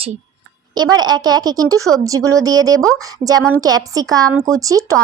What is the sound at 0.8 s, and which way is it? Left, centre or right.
Speech, centre.